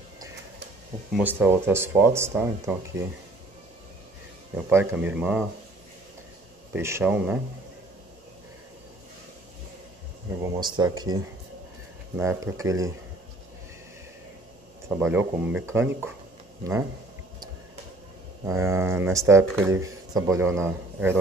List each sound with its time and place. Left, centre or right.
1.1 s speech: centre
4.6 s speech: centre
6.7 s speech: centre
10.4 s speech: centre
12.2 s speech: centre
15.0 s speech: centre
18.4 s speech: centre